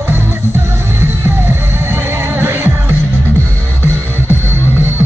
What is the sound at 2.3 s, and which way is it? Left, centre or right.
Music, right.